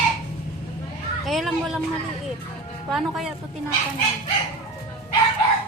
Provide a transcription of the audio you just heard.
Kaya lang walang maliit. Paano kaya ito tinatanim?